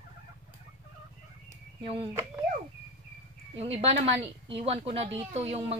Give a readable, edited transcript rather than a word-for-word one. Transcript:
Yung iba naman, iwan ko na dito yung mga